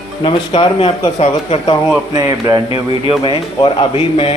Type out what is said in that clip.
नमस्कार, मैं आपका स्वागत करता हूं अपने brand new video में। और अभी मैं